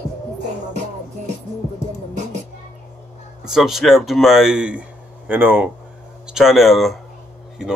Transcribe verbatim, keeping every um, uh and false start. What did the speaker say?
He say my rap game smoother than the music. Subscribe to my, you know, channel. You know.